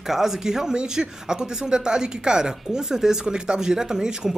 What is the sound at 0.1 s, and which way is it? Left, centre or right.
Speech, centre.